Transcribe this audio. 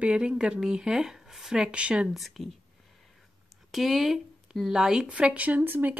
Comparing करनी है fractions की, कि लाइक फ्रैक्शंस में।